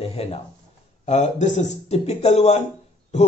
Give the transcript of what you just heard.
हैं now. This is typical one.